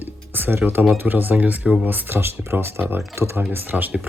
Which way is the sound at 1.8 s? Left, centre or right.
Right.